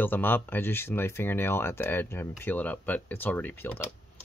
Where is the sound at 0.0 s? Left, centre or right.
Centre.